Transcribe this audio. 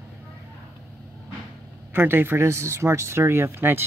Print date for this is March 30th, 19.